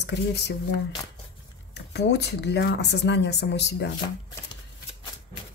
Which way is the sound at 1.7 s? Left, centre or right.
Left.